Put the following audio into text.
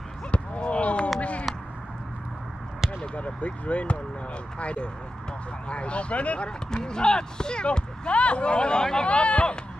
Oh man. And they got a big rain on Friday. Huh? Go, Brandon. Go. Go. Go. Go. Go.